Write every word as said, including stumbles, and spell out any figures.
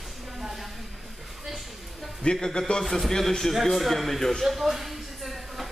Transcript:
Вика, готовься, следующий с Георгием идешь.